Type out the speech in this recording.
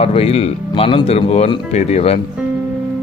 பார்வையில் மனம் திரும்புவன் பெரியவன்.